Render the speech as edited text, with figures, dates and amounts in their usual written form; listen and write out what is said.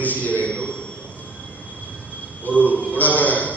செய்ய வேண்டும். ஒரு உலக